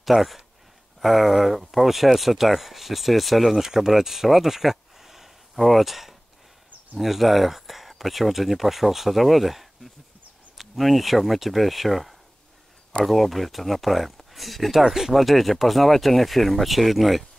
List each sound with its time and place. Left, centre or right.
0.0 s speech: centre